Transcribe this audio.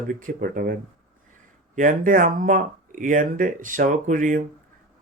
ശപിക്കപ്പെട്ടവൻ. എന്റെ അമ്മ എന്റെ ശവക്കുഴിയും.